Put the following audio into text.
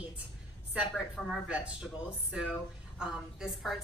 Separate from our vegetables. So this part.